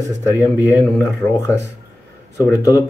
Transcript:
Estarían bien unas rojas, sobre todo.